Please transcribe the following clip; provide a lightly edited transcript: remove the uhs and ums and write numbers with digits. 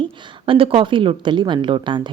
ಒಂದು ಕಾಫಿ ಲೋಟದಲ್ಲಿ ಒಂದು ಲೋಟ ಅಂತ.